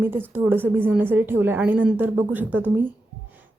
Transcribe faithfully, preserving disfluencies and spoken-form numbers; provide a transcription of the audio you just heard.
मी ते थोडंसं भिजवण्यासाठी ठेवलं आहे आणि नंतर बघू शकता तुम्ही.